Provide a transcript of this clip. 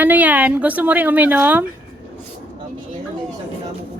Ano yan? Gusto mo rin uminom? Tapos ngayon, isang hinamon ko.